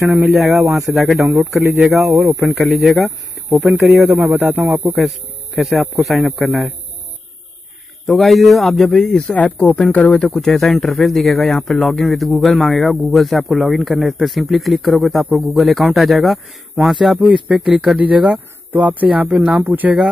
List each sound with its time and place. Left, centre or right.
0.3 s speech: centre
4.4 s speech: right
5.6 s speech: centre
8.1 s speech: centre
17.2 s speech: centre
17.6 s speech: centre
17.9 s speech: centre